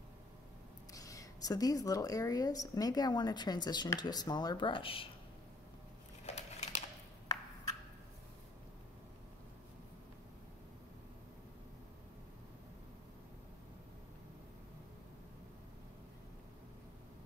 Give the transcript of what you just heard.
So these little areas, maybe I want to transition to a smaller brush.